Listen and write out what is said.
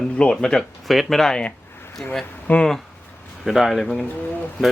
โหลดมาจากเฟซไม่ได้ไง จริงไหม อืมเสียดายเลยมันได้